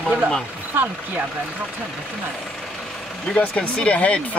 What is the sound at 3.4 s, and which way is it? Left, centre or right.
Speech, centre.